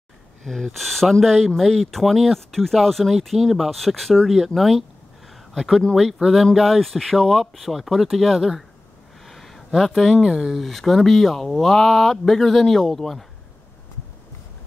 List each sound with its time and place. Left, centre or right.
0.4 s speech: centre
9.2 s a sound: centre
9.8 s speech: centre
10.2 s speech: centre
10.5 s speech: centre